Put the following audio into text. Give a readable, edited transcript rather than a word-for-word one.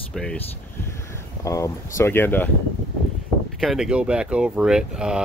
Space. So again, to kind of go back over it,